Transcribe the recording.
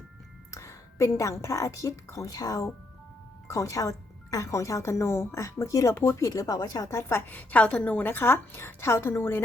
เป็นดั่งพระอาทิตย์ของชาวธนูอ่ะเมื่อกี้เราพูดผิดหรือเปล่าว่าชาวธาตุไฟ ชาวธนูนะคะ ชาวธนูเลย